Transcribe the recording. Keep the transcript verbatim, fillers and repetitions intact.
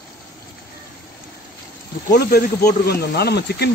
இந்த கொழுப்பு எதுக்கு போட்டிருக்கோம்னு சொன்னால் நம்ம சிக்கன்.